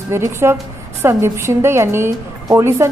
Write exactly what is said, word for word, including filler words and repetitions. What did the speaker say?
निरीक्षक संदीप शिंदे यांनी पोलिसांच्या.